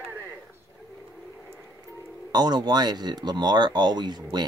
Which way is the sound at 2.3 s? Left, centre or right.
Right.